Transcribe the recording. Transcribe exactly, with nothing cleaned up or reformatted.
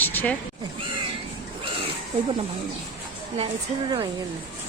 আসছে। না, এই ছোটটা ভাঙেন না।